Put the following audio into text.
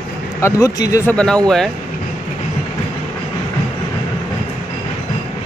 अद्भुत चीज़ों से बना हुआ है।